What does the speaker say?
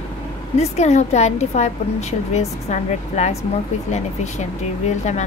This can help to identify potential risks and red flags more quickly and efficiently. Real-time